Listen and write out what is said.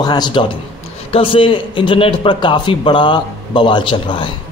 Hash.in। कल से इंटरनेट पर काफ़ी बड़ा बवाल चल रहा है।